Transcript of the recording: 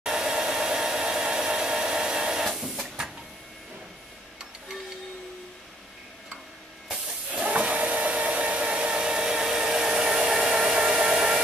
(no speech)